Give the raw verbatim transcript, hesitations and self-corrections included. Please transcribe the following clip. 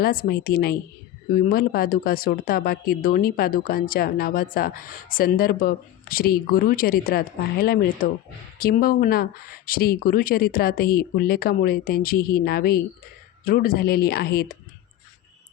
मलाच माहिती नाही. विमल पादुका सोडता बाकी दोन्ही पादुकांच्या नावाचा संदर्भ श्री गुरुचरित्रात पाहायला मिळतो. किंबहुना श्री गुरुचरित्रातही उल्लेखामुळे त्यांची ही नावे रूढ झालेली आहेत.